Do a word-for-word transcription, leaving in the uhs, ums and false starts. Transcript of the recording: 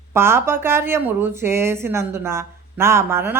పాపకార్యములు చేసినందున నా మరణ.